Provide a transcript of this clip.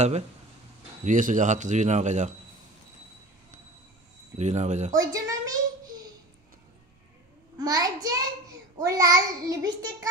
হবে, ধুয়ে এসো, যাও, হাতটা ধুয়ে নাও, যাও, ধুয়ে নাও, যাও। ওই জন্য আমি মায়ের যে ও লাল লিপস্টিক।